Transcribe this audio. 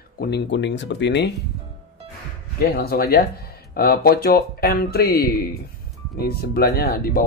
Kuning-kuning seperti ini. Oke, langsung aja. Poco M3. Ini sebelahnya di bawah.